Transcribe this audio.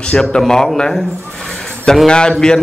ព្យាបត្មងណា ទាំងងាយមាន។